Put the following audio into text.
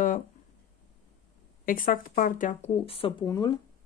Exact partea cu săpunul.